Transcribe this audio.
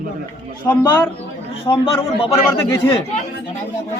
সোমবার ওর বাবার বাড়িতে গেছে।